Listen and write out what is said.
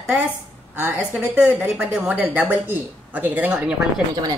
Test excavator daripada model Double E. Okey, kita tengok dia punya function macam mana.